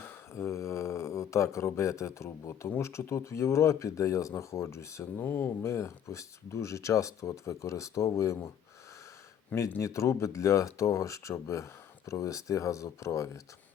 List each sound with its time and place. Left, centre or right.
0.3 s speech: left
5.2 s speech: left
5.7 s speech: left
9.8 s speech: left